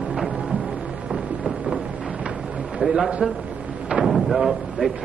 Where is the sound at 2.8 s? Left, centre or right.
Right.